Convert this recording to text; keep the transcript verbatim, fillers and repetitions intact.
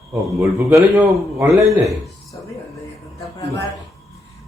ও, বোলপুর কলেজও অনলাইনে? সবই অনলাইন এখন। তারপর আবার।